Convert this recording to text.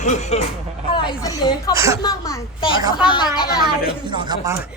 อะไรสักเด เขาพูดมากมาย แต่ความหมายอะไร พี่น้องครับมา